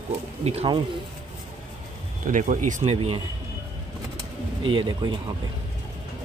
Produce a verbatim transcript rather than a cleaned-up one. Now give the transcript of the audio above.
को दिखाऊं तो देखो इसमें भी हैं, ये देखो यहाँ पे।